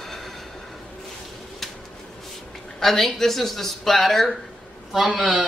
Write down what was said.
I think this is the splatter from